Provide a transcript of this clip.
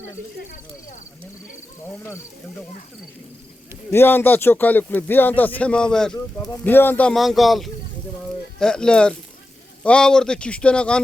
Bir yanda çokaluklu, bir yanda semaver, bir yanda mangal, etler. Aa, orada iki üç tane kan.